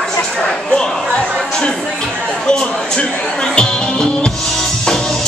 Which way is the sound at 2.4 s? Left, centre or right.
Centre.